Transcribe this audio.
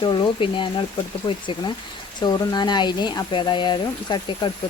പിന്നെ ഞാൻ എളുപ്പമെടുത്ത് പൊരിച്ചേക്കണ്. ചോറുന്നാനായിനി. അപ്പോൾ ഏതായാലും ചട്ടിയൊക്കെ അടുപ്പത്ത്.